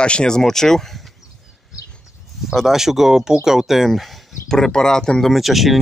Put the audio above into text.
Adaś nie zmoczył. Adasiu go opłukał tym preparatem do mycia silnika.